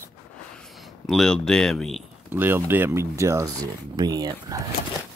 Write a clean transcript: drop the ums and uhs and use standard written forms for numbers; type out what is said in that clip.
Lil Debbie. Lil Debbie does it, man.